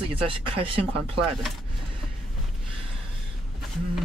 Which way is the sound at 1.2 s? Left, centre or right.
Centre.